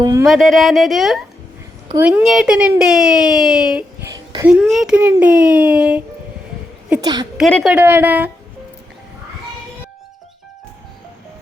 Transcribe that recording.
ഉമ്മ തരാനൊരു കുഞ്ഞേട്ടനുണ്ടേ, കുഞ്ഞേട്ടനുണ്ടേ. ചക്കര കൊടുവാടാ.